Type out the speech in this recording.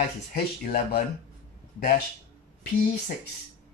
Is H11-P6.